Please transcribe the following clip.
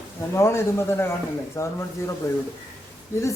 നല്ലോണം ഇതുമ്പോൾ തന്നെ കാണുന്നില്ലേ, 710 പ്ലൈവുഡ്. ഇത്.